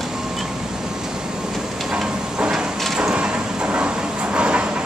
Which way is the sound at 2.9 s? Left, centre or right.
Centre.